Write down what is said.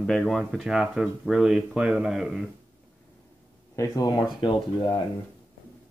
Bigger ones, but you have to really play them out, and it takes a little more skill to do that. And